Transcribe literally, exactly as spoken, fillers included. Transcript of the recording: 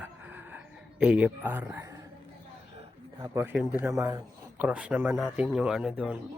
A F R. Tapos yun din naman, cross naman natin yung ano doon.